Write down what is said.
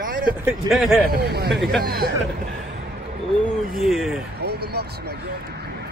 Yeah. Oh my God. Oh yeah. Hold them up so my girl can see.